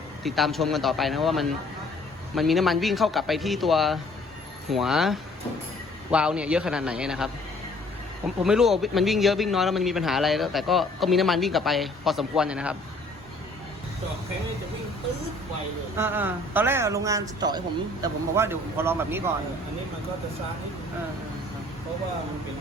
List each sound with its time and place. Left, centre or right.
0.2 s speech: centre
8.4 s speech: centre
16.0 s a man's voice: centre